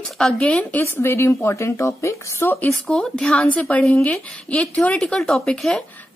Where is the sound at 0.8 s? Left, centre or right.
Left.